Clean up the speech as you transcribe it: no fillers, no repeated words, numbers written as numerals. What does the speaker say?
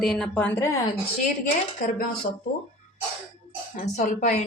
ಏನಪ್ಪ ಅಂದರೆ ಜೀರಿಗೆ, ಕರಿಬೇವು ಸೊಪ್ಪು, ಸ್ವಲ್ಪ.